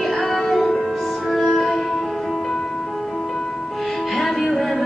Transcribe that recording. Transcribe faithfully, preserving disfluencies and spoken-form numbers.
Us alive. Have you ever?